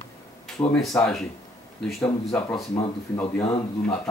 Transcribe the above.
Sua mensagem, nós estamos nos aproximando do final de ano, do Natal.